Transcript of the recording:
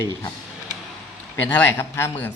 ครับ เป็นเท่าไหร่ครับ